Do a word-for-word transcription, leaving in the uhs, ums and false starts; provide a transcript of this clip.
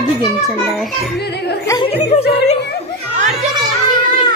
Game चल रहा है।